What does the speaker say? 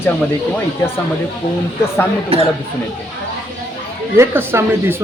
त्याच्यामध्ये किंवा इतिहासामध्ये कोणतं साम्य तुम्हाला दिसून येते? एकच साम्य दिसून.